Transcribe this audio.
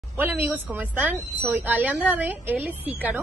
Hola amigos, ¿cómo están? Soy Ale Andrade, él es Ícaro.